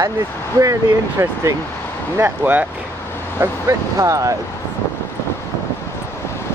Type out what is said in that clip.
And this really interesting network of footpaths.